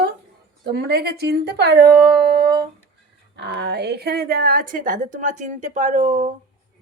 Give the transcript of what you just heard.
তোমরা একে চিনতে পারো। আর এখানে যারা আছে তাদের তোমরা চিনতে পারো।